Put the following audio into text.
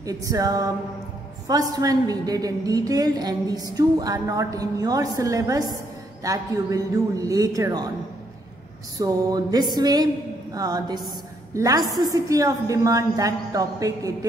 It's first one we did in detail, and these two are not in your syllabus, that you will do later on. So this way, this elasticity of demand, that topic, it